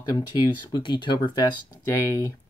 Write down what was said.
Welcome to Spookytoberfest Day.